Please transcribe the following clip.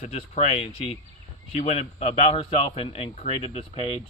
To just pray, and she went about herself and created this page.